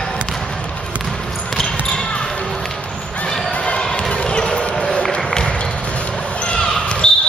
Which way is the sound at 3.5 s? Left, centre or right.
Left.